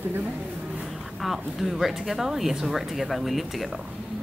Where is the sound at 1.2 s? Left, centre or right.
Centre.